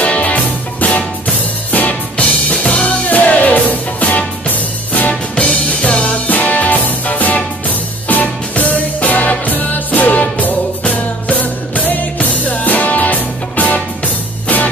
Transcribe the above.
Money, it's a gas. Take that cash with both hands and make it stop.